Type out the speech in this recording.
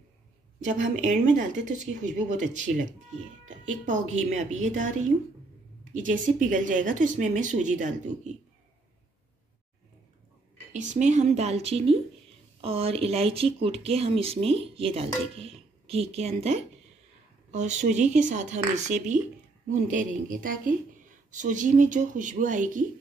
जब हम एंड में डालते हैं तो उसकी खुशबू बहुत अच्छी लगती है। तो एक पाव घी मैं अभी ये डाल रही हूँ। ये जैसे पिघल जाएगा तो इसमें मैं सूजी डाल दूँगी। इसमें हम दालचीनी और इलायची कूट के हम इसमें ये डाल देंगे घी के अंदर, और सूजी के साथ हम इसे भी भूनते रहेंगे ताकि सूजी में जो खुशबू आएगी।